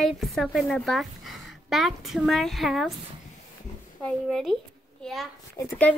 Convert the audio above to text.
Myself in a box back to my house. Are you ready? Yeah. It's gonna